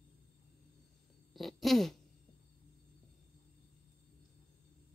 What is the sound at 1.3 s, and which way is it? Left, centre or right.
Fart, centre.